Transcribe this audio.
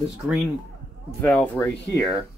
This green valve right here.